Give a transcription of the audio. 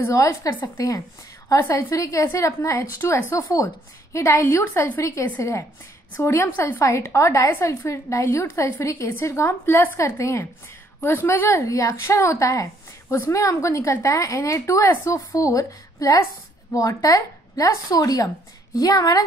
Dissolve कर सकते हैं। और सल्फ्यूरिक एसिड अपना H2SO4, ये dilute sulphuric acid है। सोडियम सल्फाइट और dilute sulphuric acid को हम प्लस करते हैं, उसमें जो रिएक्शन होता है उसमें हमको निकलता है Na2SO4 plus water plus sodium. ये हमारा।